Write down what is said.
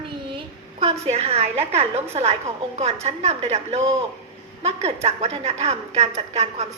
นี้ ความเสียหายและการล่มสลายขององค์กรชั้นนำระดับโลก มักเกิดจากวัฒนธรรมการจัดการความ